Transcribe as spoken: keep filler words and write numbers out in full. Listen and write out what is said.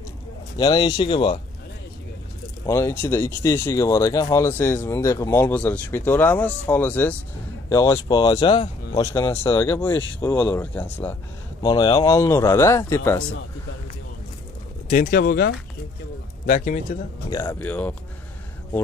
Yana eshigi bor. Mana ichida ikkita eshigi bor ekan. Xohlasangiz bunday qilib mol bozorga chiqib ketaveramiz, xohlasangiz yog'och pog'och, boshqa narsalarga bu eshikni qo'yib olaverar ekansizlar. Mana ham olinaveradi tepasi. Tentka bo'lgan? Tentka bo'lgan. Dokumentida? Gap yo'q.